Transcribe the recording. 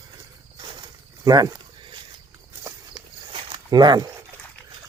นั่น นั่น